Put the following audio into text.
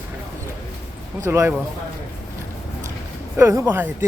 ผมสลอยบ่ เออ คือบ่ให้ติ